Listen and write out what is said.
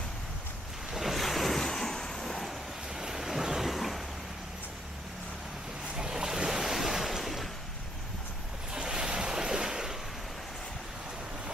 (no speech)